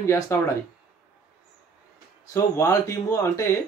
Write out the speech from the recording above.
చేస్తూ ఉండాలి. సో వాళ్ళ టీము అంటే.